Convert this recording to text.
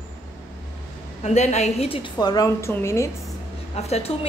And then I heat it for around 2 minutes. After 2